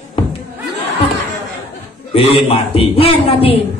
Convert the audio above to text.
Bin mati. Bin mati.